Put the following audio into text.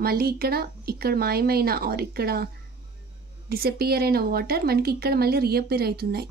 మళ్ళీ ఇక్కడ మాయమైన ఆర్ ఇక్కడ డిసపియర్ అయిన వాటర్ మనకి ఇక్కడ మళ్ళీ రీఅపియర్ అవుతున్నాయి.